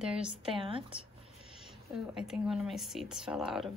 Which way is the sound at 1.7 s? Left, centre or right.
Centre.